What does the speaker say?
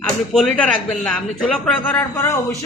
আপনি পলিটা রাখবেন না। আপনি চুলা ক্রয় করার পরে অবশ্যই।